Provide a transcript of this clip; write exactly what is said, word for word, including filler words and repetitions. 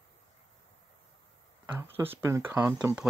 I've just been contemplating.